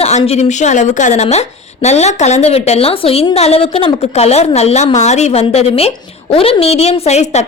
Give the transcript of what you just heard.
5 நிமிஷம் அளவுக்கு அதை நம்ம நல்லா கலந்து விட்டுடலாம். ஸோ இந்த அளவுக்கு நமக்கு கலர் நல்லா மாறி வந்ததுமே ஒரு மீடியம் சைஸ்.